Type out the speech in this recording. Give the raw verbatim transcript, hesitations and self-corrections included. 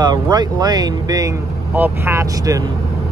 Uh, right lane being all patched and